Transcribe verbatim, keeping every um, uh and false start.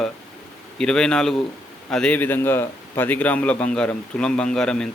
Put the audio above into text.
ఇరవై నాలుగు. అదేవిధంగా పది గ్రాముల బంగారం, తులం బంగారం ఎంత?